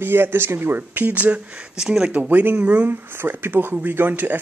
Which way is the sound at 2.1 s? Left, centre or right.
Right.